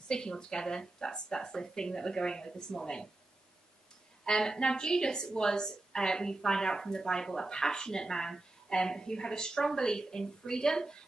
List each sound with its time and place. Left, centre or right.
0.1 s a woman's voice: centre
4.2 s a woman's voice: centre